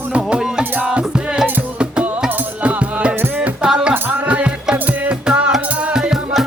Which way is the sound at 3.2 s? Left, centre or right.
Right.